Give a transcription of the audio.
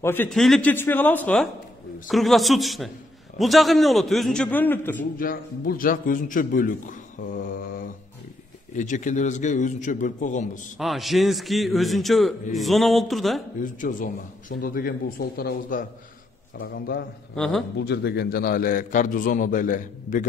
Вообще тейлеп жетишпей калабыз го, а? Круглосуточный. Бул жак эмне болот? Өзүнчө бөлүнүптүр. Бул жак өзүнчө бөлүк. Эжекелерибизге өзүнчө бөлүп койгонбуз. А, женский өзүнчө зона болуптур да? Өзүнчө зона. Ошондо деген бул сол тарабыбызда караганда, бул жер деген жана эле кардиозонада эле.